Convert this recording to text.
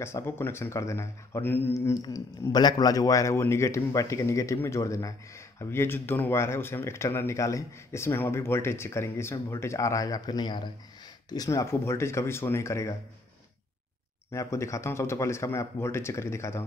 आपको कनेक्शन कर देना है और ब्लैक वाला जो वायर है वो निगेटिव में, बैटरी के निगेटिव में जोड़ देना है। अब ये जो दोनों वायर है उसे हम एक्सटर्नल निकालें, इसमें हम अभी वोल्टेज चेक करेंगे, इसमें वोल्टेज आ रहा है या फिर नहीं आ रहा है। तो इसमें आपको वोल्टेज कभी शो नहीं करेगा। मैं आपको दिखाता हूँ। सबसे पहले इसका मैं आपको वोल्टेज चेक करके दिखाता हूँ।